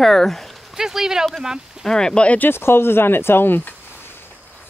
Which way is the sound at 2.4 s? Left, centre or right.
Left.